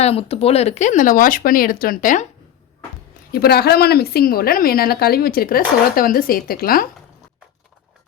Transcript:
முத்து போல் இருக்குது. நல்லா வாஷ் பண்ணி எடுத்துட்டு வந்துட்டேன். இப்போ ஒரு அகலமான மிக்சிங் பவுலில் நம்ம நல்லா கழுவி வச்சிருக்கிற சோளத்தை வந்து சேர்த்துக்கலாம்.